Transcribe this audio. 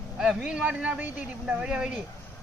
மீன் மாட்டினா அப்படியே தூக்கிட்டு புண்டா வழியா வழி.